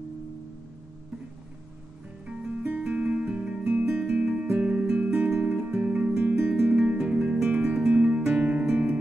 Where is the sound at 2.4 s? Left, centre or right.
Right.